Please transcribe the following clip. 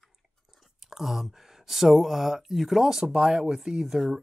So you could also buy it with either